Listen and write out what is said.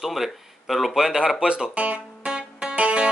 Costumbre, pero lo pueden dejar puesto.